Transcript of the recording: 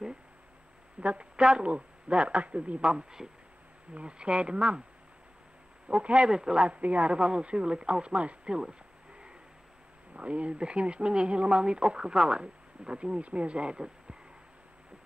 Hè? Dat Karel daar achter die wand zit. Je gescheiden man. Ook hij werd de laatste jaren van ons huwelijk alsmaar stiller. Nou, in het begin is het me helemaal niet opgevallen dat hij niets meer zei. Dat...